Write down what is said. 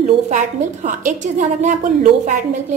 Low fat milk. हाँ, एक चीज़ ध्यान रखना है आपको, low fat milk.